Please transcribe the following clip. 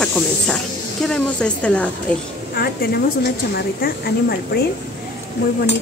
A comenzar. ¿Qué vemos de este lado, Eli? Ah, tenemos una chamarrita Animal Print, muy bonita.